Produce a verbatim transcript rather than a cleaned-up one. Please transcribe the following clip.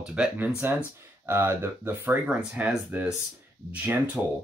Tibetan incense. Uh, the, the fragrance has this gentle